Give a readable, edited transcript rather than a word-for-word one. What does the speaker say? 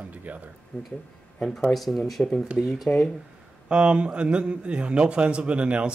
Come together. Okay. And pricing and shipping for the UK? No plans have been announced.